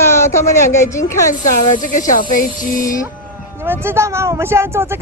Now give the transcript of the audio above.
他们两个已经看傻了这个小飞机。你们知道吗？我们现在坐这个。